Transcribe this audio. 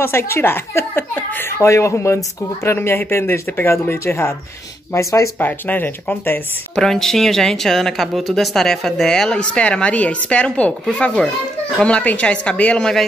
Consegue tirar. Olha eu arrumando desculpa pra não me arrepender de ter pegado o leite errado. Mas faz parte, né, gente? Acontece. Prontinho, gente. A Ana acabou todas as tarefas dela. Espera, Maria. Espera um pouco, por favor. Vamos lá pentear esse cabelo, mas vai.